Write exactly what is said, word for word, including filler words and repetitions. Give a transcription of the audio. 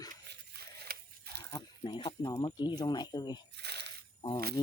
ครับไหนครับหน่อเมื่อกี้อยู่ตรงไหนเอ่ย อ๋อนี่